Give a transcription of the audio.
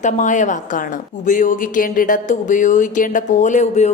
ശക്തമായ വാക്കാണ്. ഉപയോഗിക്കേണ്ടിടത്ത് ഉപയോഗിക്കേണ്ട പോലെ.